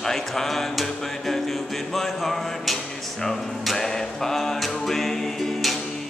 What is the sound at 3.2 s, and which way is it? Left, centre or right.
Music, centre.